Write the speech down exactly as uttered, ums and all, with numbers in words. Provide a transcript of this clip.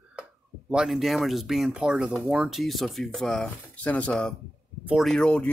Lightning damage is being part of the warranty, so if you've uh, sent us a forty-year-old